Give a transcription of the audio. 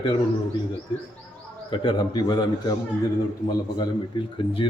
कट्यार म्हणून ओळखले जाते. कट्यार हम्पी बदामीच्या मंदिरावर तुम्हाला बघायला मिळतील. खंजीर.